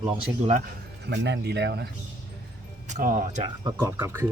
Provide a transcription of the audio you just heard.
ลองเช็คดูละมันแน่นดีแล้วนะ ก็จะประกอบกลับคืน